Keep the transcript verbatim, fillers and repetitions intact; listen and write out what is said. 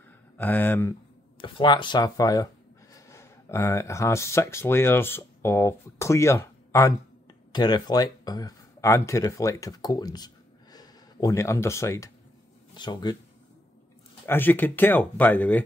Um, flat sapphire. Uh, it has six layers of clear anti-reflect, anti-reflective coatings on the underside. It's all good. As you can tell, by the way,